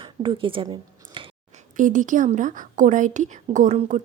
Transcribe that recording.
ঢুকে যাবে। এদিকে আমরা কড়াইটি গরম করতে।